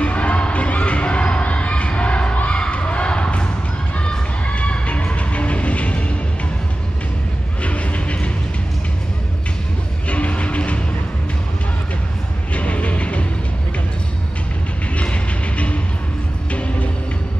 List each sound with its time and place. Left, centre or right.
0.0 s basketball bounce: left
4.0 s music: left
7.6 s vehicle: left
10.0 s music: left
12.5 s music: left
15.0 s music: left